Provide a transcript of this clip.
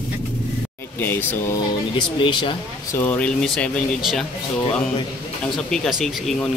Right guys, so ni-display siya. So Realme 7 gud siya. So ang sa Pika 6 ingon.